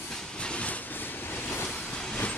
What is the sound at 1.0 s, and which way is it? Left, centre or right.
Vehicle, left.